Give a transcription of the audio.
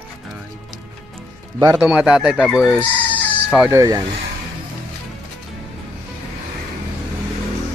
Bar to mga tatay, tapos powder yan.